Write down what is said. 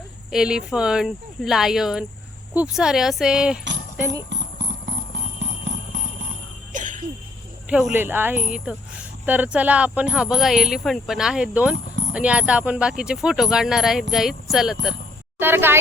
Elephant, lion, खूप सारे असे त्यांनी ठेवलेलं आहे इथं. तर चला आपण, हा बघा, एलिफंट पण आहेत दोन आणि आता आपण बाकीचे फोटो काढणार आहेत गाईज. चला तर.